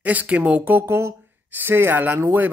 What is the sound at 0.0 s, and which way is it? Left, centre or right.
Speech, right.